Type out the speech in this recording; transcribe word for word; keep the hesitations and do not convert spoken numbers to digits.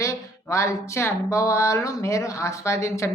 వాళ్ళు ఇచ్చే అనుభవాలు మీరు ఆస్వాదించండి.